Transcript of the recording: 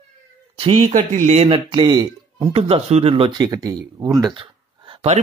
చీకటి లేనట్లే ఉంటుందా సూర్యుల్లో చీకటి? ఉండదు.